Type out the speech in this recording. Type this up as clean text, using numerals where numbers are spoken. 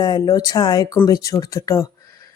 ചായക്കും വെച്ച് കൊടുത്തിട്ടോ.